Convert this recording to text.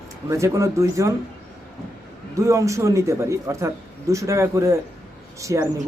আমরা যে কোনো দুইজন দুই অংশ নিতে পারি, অর্থাৎ 200 টাকা করে শেয়ার নিব।